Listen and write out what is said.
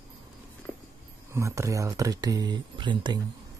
Material 3D printing.